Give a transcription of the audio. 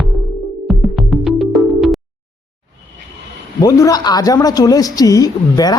বন্ধুরা, আজ আমরা চলে এসেছি।